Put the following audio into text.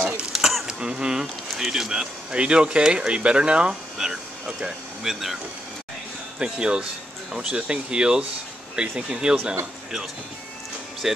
Mm-hmm. How you doing, Beth? Are you doing okay? Are you better now? Better. Okay. I'm getting there. Think heels. I want you to think heels. Are you thinking heels now? Heels. Say.